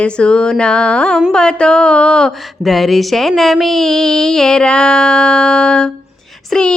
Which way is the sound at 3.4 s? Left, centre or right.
Centre.